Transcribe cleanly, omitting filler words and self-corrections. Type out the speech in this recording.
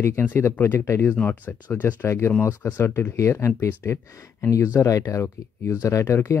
You can see the project ID is not set. So just drag your mouse cursor till here and paste it and use the right arrow key. Use the right arrow key.